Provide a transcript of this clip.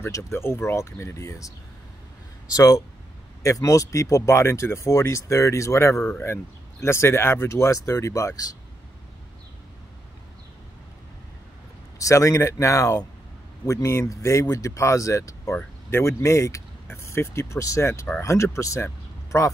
Of the overall community is. So if most people bought into the 40s, 30s, whatever, and let's say the average was 30 bucks, selling it now would mean they would deposit, or they would make a 50% or 100% profit.